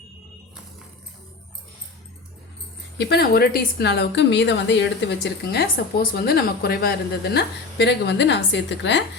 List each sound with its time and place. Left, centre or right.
3.0 s a woman's voice: left